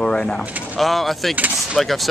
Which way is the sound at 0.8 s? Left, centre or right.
Centre.